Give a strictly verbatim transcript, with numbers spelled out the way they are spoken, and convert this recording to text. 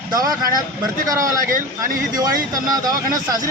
दवाखान्यात भरती करावं लागेल आणि ही दिवाळी त्यांना दवाखान्यात साजरी.